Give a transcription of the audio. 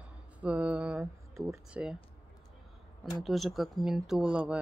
В Турции. Она тоже как ментоловая.